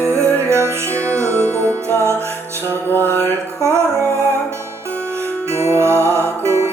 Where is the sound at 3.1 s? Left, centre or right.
Right.